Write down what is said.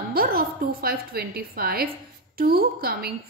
Number of 2, 5, 25, 2 coming.